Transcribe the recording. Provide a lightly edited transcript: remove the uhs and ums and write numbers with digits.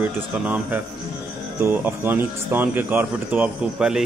इसका नाम है। तो अफ़गानिस्तान के कारपेट तो आपको पहले।